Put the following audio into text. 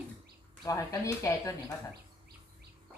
บอกให้กันดีใจตัวนี้ว่าซั่น